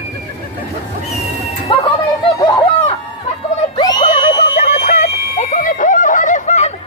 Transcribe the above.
Donc on est ici pourquoi? Parce qu'on est contre la réforme des retraites et qu'on est pour le droit des femmes.